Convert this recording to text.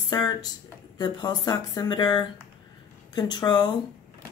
Insert the pulse oximeter control.